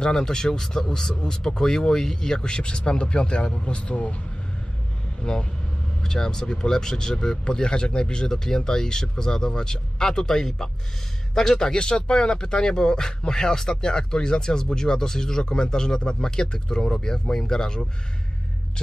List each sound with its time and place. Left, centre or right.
0.0 s speech: centre; by 4.2 s left
5.2 s speech: centre